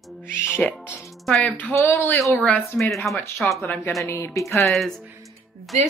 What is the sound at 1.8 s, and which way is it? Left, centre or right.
Speech, left.